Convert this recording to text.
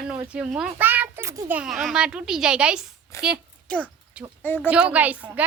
છે મો. માં તૂટી જાય ગાઈસ કે. જો. જો ગાઈસ.